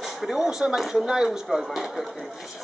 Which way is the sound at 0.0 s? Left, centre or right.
Centre.